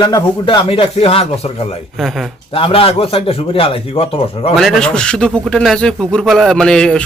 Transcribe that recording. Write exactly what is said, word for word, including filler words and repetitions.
না, পুকুরটা আমি রাখছি পাঁচ বছর কালাই। হ্যাঁ হ্যাঁ। তা আমরা আগেও চারটা সুপারি হালাইছি গত বছর। মানে এটা শু- শুধু পুকুরটা না আছে, পুকুর পালা মানে।